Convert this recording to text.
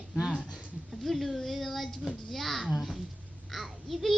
அப்படின்னு இதை வச்சு கொடுத்துச்சா. இதுல.